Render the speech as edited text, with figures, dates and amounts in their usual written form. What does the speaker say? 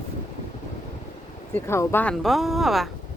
สิเข้าบ้านบ่วะ